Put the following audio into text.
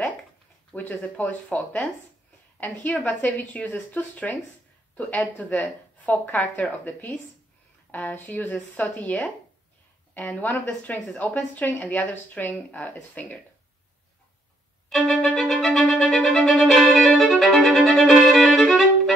Which is a Polish folk dance. And here Bacewicz uses two strings to add to the folk character of the piece. She uses sautillé, and one of the strings is open string and the other string is fingered.